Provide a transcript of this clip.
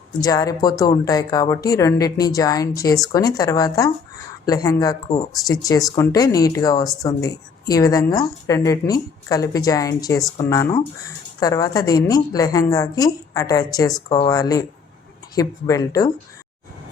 జారిపోతూ ఉంటాయి కాబట్టి రెండింటిని జాయింట్ చేసుకొని తర్వాత లెహెంగాకు స్టిచ్ చేసుకుంటే నీట్గా వస్తుంది. ఈ విధంగా రెండింటిని కలిపి జాయింట్ చేసుకున్నాను. తర్వాత దీన్ని లెహెంగాకి అటాచ్ చేసుకోవాలి హిప్ బెల్ట్.